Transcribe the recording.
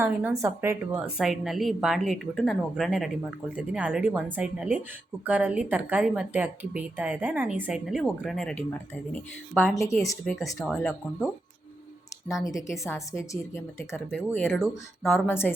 ನಾವು ಇನ್ನೊಂದು ಸಪ್ರೇಟ್ ಸೈಡ್ನಲ್ಲಿ ಬಾಣಲಿ ಇಟ್ಬಿಟ್ಟು ನಾನು ಒಗ್ಗರಣೆ ರೆಡಿ ಮಾಡ್ಕೊಳ್ತಿದ್ದೀನಿ. ಆಲ್ರೆಡಿ ಒಂದು ಸೈಡ್ನಲ್ಲಿ ಕುಕ್ಕರಲ್ಲಿ ತರಕಾರಿ ಮತ್ತು ಅಕ್ಕಿ ಬೇಯ್ತಾ ಇದೆ. ನಾನು ಈ ಸೈಡ್ನಲ್ಲಿ ಒಗ್ಗರಣೆ ರೆಡಿ ಮಾಡ್ತಾಯಿದ್ದೀನಿ. ಬಾಣಲಿಗೆ ಎಷ್ಟು ಬೇಕಷ್ಟು ಆಯಿಲ್ ಹಾಕ್ಕೊಂಡು ನಾನು ಇದಕ್ಕೆ ಸಾಸಿವೆ, ಜೀರಿಗೆ ಮತ್ತು ಕರಿಬೇವು ಎರಡು ನಾರ್ಮಲ್ ಸೈಜ್.